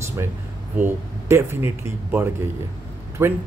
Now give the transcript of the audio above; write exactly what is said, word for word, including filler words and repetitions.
में वो डेफिनेटली बढ़ गई है।